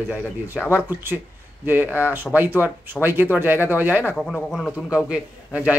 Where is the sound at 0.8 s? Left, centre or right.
Right.